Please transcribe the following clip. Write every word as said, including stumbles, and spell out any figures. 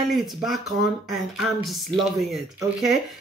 It's back on and I'm just loving it, okay?